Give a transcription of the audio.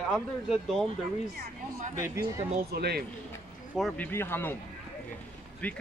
Under the dome they built a mausoleum for Bibi Hanum.